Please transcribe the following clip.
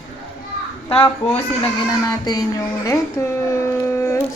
Tapos, ilagay na natin yung lettuce.